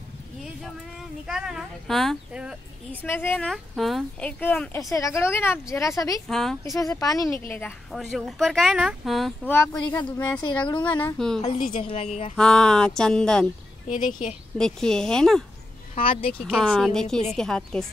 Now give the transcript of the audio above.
ये जो मैंने निकाला ना, तो इसमें से ना एक ऐसे रगड़ोगे ना आप जरा सा भी, इसमें से पानी निकलेगा। और जो ऊपर का है ना, वो आपको दिखा दूं, मैं ऐसे ही रगड़ूंगा ना, हल्दी जैसा लगेगा। हाँ, चंदन। ये देखिए, देखिए है ना, हाथ देखिए कैसे। हाँ, देखिए इसके हाथ कैसे।